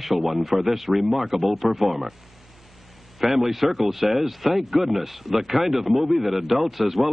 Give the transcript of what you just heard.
One for this remarkable performer. Family Circle says, thank goodness, the kind of movie that adults as well